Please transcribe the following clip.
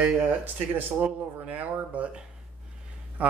It's taken us a little over an hour, but